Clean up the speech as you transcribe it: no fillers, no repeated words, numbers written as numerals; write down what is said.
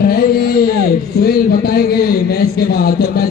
है ये सुहेल बताएंगे मैच के बाद जब मैच।